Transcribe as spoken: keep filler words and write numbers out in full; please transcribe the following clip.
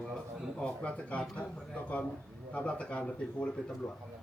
ผมออกราชการตอนก่อนทำราชการเป็นครูและเป็นตำรวจ